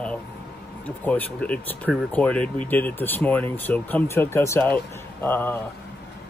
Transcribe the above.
Of course, it's pre-recorded. We did it this morning, so come check us out.